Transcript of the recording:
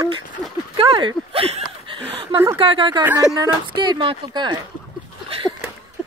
Go! Michael, go, go, go. No, no, no, I'm scared, Michael, go.